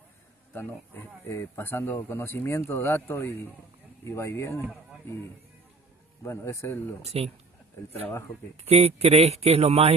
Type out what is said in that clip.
Están pasando conocimiento, datos y va y viene. Y bueno, ese es el trabajo que... ¿Qué crees que es lo más